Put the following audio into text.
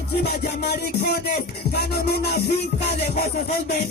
Vaya maricones, gano en una finca de esos.